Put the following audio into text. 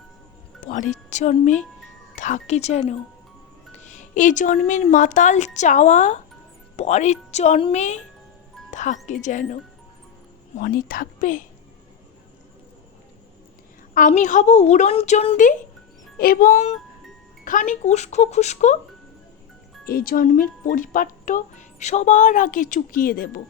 পরের জন্মে থাকে যেন। এ জন্মের মাতাল চাওয়া পরের জন্মে থাকে যেন। মনে থাকবে? আমি হব উড়নচণ্ডী এবং খানিক উস্কো খুস্কো। এ জন্মের পরিপাট্য সবার আগে চুকিয়ে দেব।